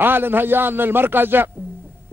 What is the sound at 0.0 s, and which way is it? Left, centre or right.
A man's voice, right.